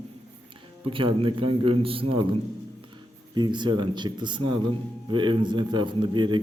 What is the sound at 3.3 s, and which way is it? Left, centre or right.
A man's voice, centre.